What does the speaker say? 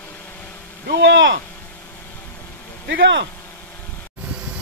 Dua. Tiga.